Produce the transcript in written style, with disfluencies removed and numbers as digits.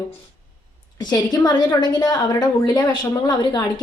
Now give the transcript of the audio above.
ശരിക്കും പറഞ്ഞിട്ടുണ്ടെങ്കിൽ അവരുടെ ഉള്ളിലെ വിഷമങ്ങൾ അവർ കാണിക്കും.